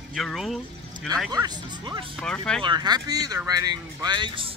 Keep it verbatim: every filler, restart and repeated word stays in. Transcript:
Your role? You like Of course, of course. Perfect. People are happy. They're riding bikes.